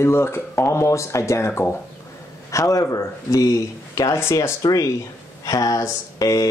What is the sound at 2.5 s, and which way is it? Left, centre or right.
Speech, left.